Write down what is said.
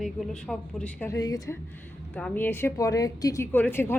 এগুলো সব পরিষ্কার হয়ে গেছে। তো আমি এসে পরে কি কি করেছি ঘর।